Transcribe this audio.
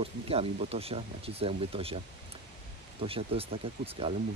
Błotnikami, bo Tosia, znaczy co ja mówię Tosia? Tosia to jest taka kucka, ale mówię.